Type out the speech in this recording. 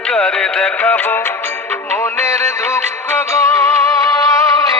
কারে দেখাবো মনের দুঃখ গো।